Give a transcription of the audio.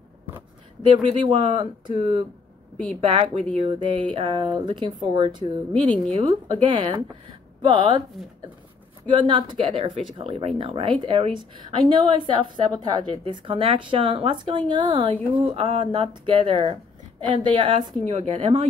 They really want to be back with you. They are looking forward to meeting you again, but you're not together physically right now, right, Aries? I know I self-sabotaged this connection. What's going on? You are not together. And they are asking you again, am I